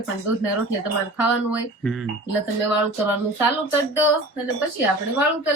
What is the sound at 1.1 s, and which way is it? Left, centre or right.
Speech, centre.